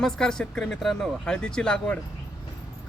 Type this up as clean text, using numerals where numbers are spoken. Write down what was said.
नमस्कार शेतकरी मित्रांनो, हळदीची लागवड.